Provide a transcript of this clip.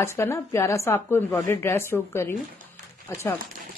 आज का ना प्यारा सा आपको embroidered dress show कर रही हूँ। अच्छा।